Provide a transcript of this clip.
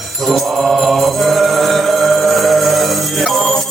Славен.